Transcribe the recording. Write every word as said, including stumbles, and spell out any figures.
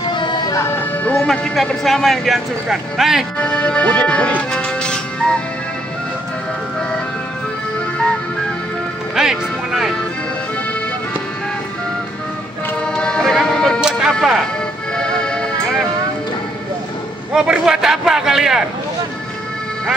Rumah kita bersama yang dihancurkan. Naik. Budi, Budi. Naik, semua naik. Mereka mau berbuat apa? Hah? Mau berbuat apa kalian?